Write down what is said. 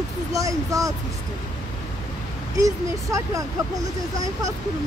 Hukuksuzluğa imza atmıştır. İzmir Şakran Kapalı Ceza İnfaz Kurumu.